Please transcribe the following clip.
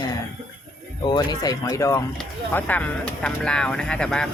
โอ้อันนี้ใส่หอยดองเขาตำลาวนะคะ แต่ว่า